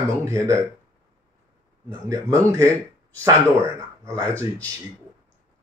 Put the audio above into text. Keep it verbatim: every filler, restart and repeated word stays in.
蒙恬的能量，蒙恬山东人啊，他来自于齐国。